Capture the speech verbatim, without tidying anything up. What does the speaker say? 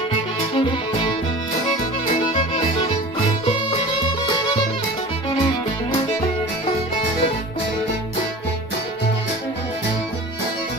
(no speech)